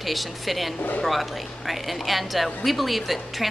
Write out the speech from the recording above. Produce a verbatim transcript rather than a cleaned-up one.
Fit in broadly, right? And, and uh, we believe that